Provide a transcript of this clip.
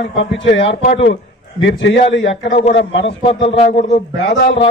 పంపించే ఏర్పాటు మీరు చేయాలి. ఎక్కడ కూడా మనస్పర్ధలు రాకూడదు, భేదాలు.